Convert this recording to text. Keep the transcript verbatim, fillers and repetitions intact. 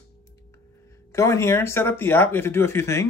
Go in here, set up the app. We have to do a few things.